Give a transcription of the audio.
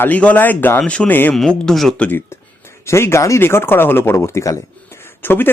খালি গলায় গান শুনে মুগ্ধ সত্যজিৎ। সেই গানই রেকর্ড করা হলো পরবর্তীকালে। ছবিতে।